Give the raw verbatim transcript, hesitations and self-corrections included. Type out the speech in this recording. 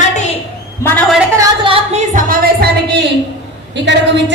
నాటి మన వడకరాజుల ఆత్మీయ సమావేశానికి ఇక్కడకు.